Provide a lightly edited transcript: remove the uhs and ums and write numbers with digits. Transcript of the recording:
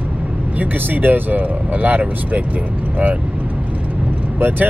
You can see there's a lot of respect there, right? But